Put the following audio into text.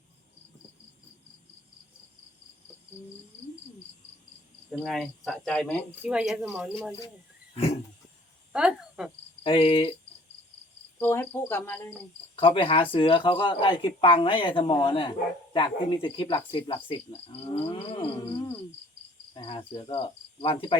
เป็นไงสะใจไหม คิดว่ายายสมอนมาด้วย ไอ โทรให้ปุ๊กลับมาเลยนี่ เขาไปหาเสือเขาก็ได้คลิปปังนะยายสมอน่ะจากที่มีแต่คลิปหลักสิบหลักสิบน่ะ ไปหาเสือก็วันที่ไป